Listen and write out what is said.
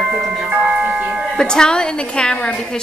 But tell it in the camera because.